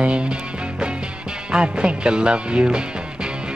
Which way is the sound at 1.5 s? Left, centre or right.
Centre.